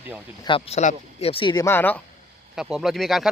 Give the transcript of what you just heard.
ครับสำหรับ FC ที่มาเนาะ ครับผมเราจะมีการคัด